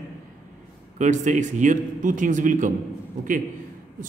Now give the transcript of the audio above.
Cuts the x. Here two things will come, okay.